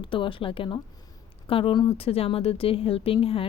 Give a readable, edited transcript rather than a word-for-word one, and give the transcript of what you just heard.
করতে বসলা কেন? কারণ হচ্ছে যে আমাদের যে হেল্পিং হ্যান্ড।